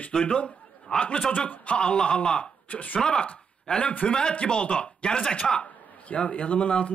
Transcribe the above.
Duydun? Haklı çocuk. Ha Allah Allah. Şuna bak. Elim fümeet gibi oldu. Gerizeka. Ya yalımın altında.